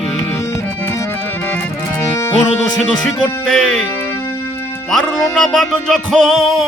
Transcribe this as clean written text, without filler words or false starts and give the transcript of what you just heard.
কোন দোষে দোষী করতে পারল না বাঘ যখন।